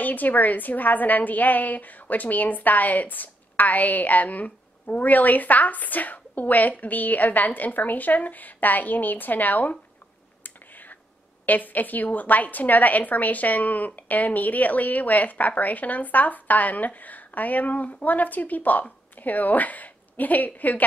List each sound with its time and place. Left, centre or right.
0.0 s a woman's voice: left
10.4 s a sound: left
11.4 s a woman's voice: left